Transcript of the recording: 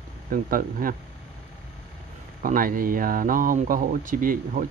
Tương tự ha. Con này thì nó không có hỗ